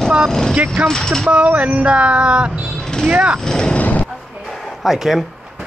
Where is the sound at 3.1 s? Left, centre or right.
Right.